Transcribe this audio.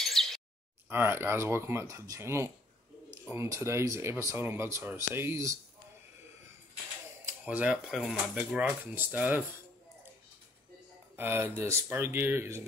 Alright guys, welcome back to the channel. On today's episode on Bucks RC's, was out playing with my BigRock and stuff. The spur gear is